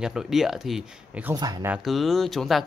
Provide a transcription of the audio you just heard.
Nhật nội địa thì không phải là cứ chúng ta.